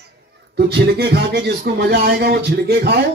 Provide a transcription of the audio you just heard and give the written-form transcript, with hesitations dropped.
तो छिलके खा के जिसको मजा आएगा वो छिलके खाओ।